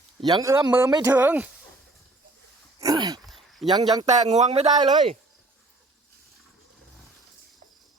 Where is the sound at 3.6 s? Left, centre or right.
Centre.